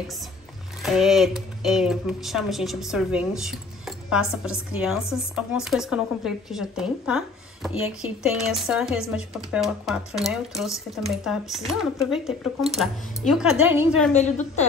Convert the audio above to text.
Como que chama, gente? Absorvente. Passa pras crianças. Algumas coisas que eu não comprei porque já tem, tá? E aqui tem essa resma de papel A4, né? Eu trouxe que também tava precisando, aproveitei pra comprar. E o caderninho vermelho do Theo.